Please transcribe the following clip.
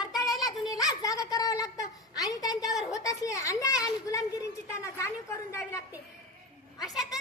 मरतळेला दुनियेला जागा करावं लागतं आणि त्यांच्यावर होत असलेले अन्याय आणि गुलामगिरींची त्यांना जाणीव करून द्यावी लागते. अशा.